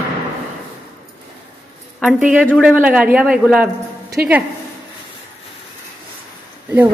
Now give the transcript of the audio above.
Aunty के जूड़े में लगा दिया भाई गुलाब, ठीक है। लो।